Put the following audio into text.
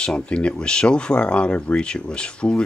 Something that was so far out of reach it was foolish.